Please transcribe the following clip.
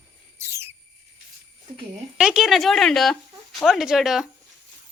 ಕೀರ್ನ ಜೋಡುಂಡು ಉಂಡು ಜೋಡು.